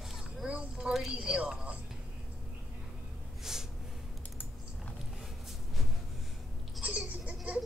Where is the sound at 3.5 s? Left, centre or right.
Centre.